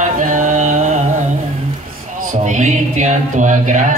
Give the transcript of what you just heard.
Somente a tua graça.